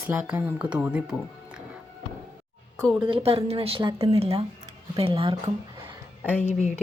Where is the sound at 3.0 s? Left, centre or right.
Right.